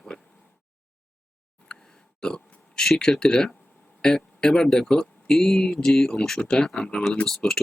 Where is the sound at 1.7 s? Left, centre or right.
Centre.